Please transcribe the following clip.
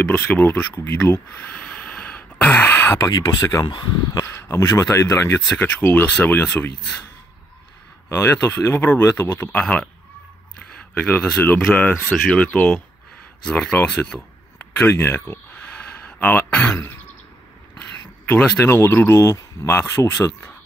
Broskve budou trošku k jídlu. A pak ji posekám. A můžeme tady drandit sekačkou zase o něco víc. Je opravdu je to o tom. A hele, řeknete si dobře, sežili to, zvrtal si to. Klidně jako. Ale tuhle stejnou odrůdu má soused.